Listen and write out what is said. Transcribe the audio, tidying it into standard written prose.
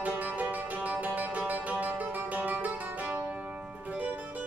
(no speech)